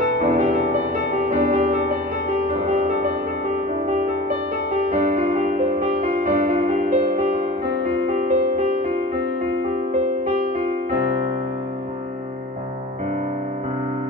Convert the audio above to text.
(no speech)